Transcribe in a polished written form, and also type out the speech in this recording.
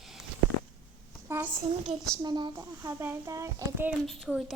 Ben seni gelişmelerden haberdar ederim Sude.